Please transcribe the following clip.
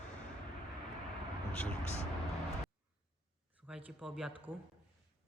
Także luks. Słuchajcie, po obiadku.